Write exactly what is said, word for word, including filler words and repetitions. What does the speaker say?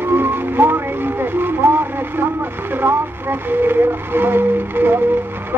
Maar in de zware Dammerstraat werd weer.